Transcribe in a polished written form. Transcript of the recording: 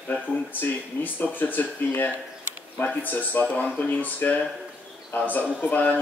Ve funkci místopředsedkyně Matice svatoantonínské a za uchování.